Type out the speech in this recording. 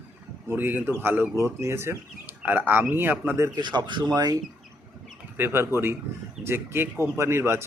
মুরগি কিন্তু ভালো গ্রোথ নিয়েছে। আর আমি আপনাদেরকে সবসময় প্রেফার করি যে কেক কোম্পানির বাচ্চা।